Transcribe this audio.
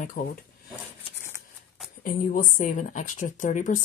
My code, and you will save an extra 30%